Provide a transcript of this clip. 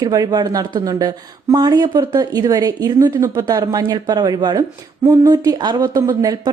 വഴിപാട് നടത്തുന്നുണ്ട്. മാളികപ്പുറത്ത് ഇതുവരെ 236 മഞ്ഞൾപ്പറ വഴിപാടും 369 നെൽപ്പറ.